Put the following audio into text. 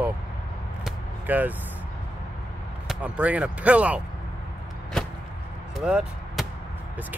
Because I'm bringing a pillow. So that is